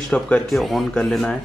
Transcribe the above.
Stop करके on कर लेना है।